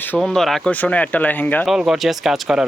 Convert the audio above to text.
সুন্দর আকর্ষণীয় একটা লেহেঙ্গা, অল গর্জিয়াস কাজ করা।